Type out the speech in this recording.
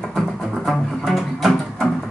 (no speech)